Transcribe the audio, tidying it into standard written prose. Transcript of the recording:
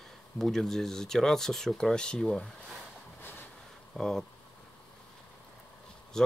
Будет здесь затираться все красиво.